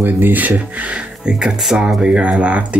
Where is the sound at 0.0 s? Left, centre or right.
Right.